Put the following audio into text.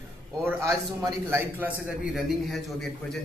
और आज जो हमारी एक लाइव क्लासेज अभी रनिंग है, जो अभी एट प्रेजेंट।